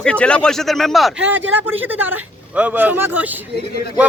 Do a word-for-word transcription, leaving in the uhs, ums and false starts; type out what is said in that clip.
কি জেলা পরিষদের মেম্বার? হ্যাঁ, জেলা পরিষদে দাঁড়া সোমা ঘোষ।